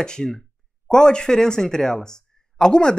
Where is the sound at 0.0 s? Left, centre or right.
Centre.